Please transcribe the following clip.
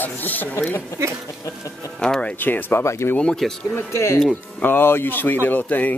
Silly. All right, Chance. Bye-bye. Give me one more kiss. Give me a kiss. Oh, you sweet little thing.